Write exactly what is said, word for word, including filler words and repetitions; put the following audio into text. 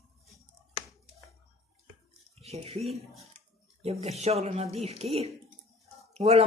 شايفين يبقى الشغل نظيف كيف ولا.